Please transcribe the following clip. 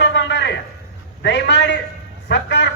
ಬಂದಾರೆ, ದಯಮಾಡಿ ಸರ್ಕಾರ.